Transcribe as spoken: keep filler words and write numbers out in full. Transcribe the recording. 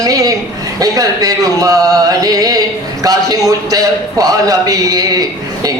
எங்கள் பெருமானே, காசிமுத்த நபியே.